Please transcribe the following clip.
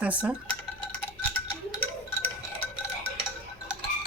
असं.